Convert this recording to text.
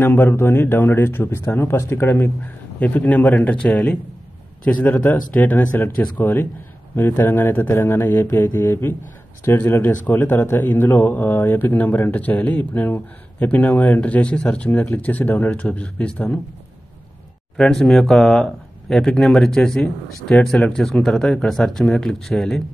నెంబర్తో డౌన్లోడ్ చేసి చూపిస్తాను. ఫస్ట్ ఇక్కడ మీకు epic number enter చేయాలి. చేసిన తర్వాత స్టేట్ అనేది సెలెక్ట్ చేసుకోవాలి. మీరు తెలంగాణ అయితే తెలంగాణ, ఏపీ అయితే AP, state select చేసుకోవాలి. తర్వాత ఇందులో epic number enter చేయాలి. ఇప్పుడు నేను epic number enter చేసి సెర్చ్ మీద క్లిక్ చేసి డౌన్లోడ్ చూపిస్తాను. ఫ్రెండ్స్, మీ యొక్క ఎపిక్ నెంబర్ ఇచ్చేసి స్టేట్ సెలెక్ట్ చేసుకున్న తర్వాత ఇక్కడ సెర్చ్ మీద క్లిక్ చేయాలి.